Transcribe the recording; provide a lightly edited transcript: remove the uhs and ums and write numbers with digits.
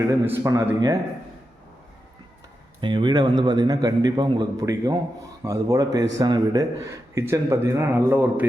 வீடு மிஸ் பண்ணாதீங்க. நீங்கள் வீடை வந்து பார்த்திங்கன்னா கண்டிப்பாக உங்களுக்கு பிடிக்கும். அதுபோல் பெருசான வீடு. கிச்சன் பார்த்திங்கன்னா நல்ல ஒரு.